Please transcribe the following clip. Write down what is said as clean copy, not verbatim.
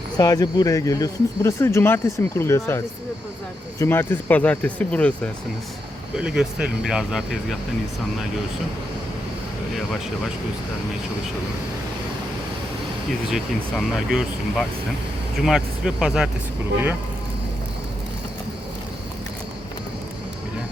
Sadece buraya geliyorsunuz. Burası cumartesi mi kuruluyor sadece? Cumartesi ve pazartesi. Cumartesi, pazartesi burasısınız. Böyle gösterelim biraz daha tezgahtan insanlar görsün. Böyle yavaş yavaş göstermeye çalışalım. İzleyecek insanlar görsün, baksın. Cumartesi ve pazartesi kuruluyor. Böyle.